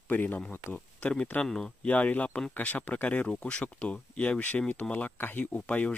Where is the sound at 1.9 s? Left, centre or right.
Left.